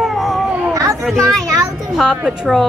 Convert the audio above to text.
For these Paw Patrol.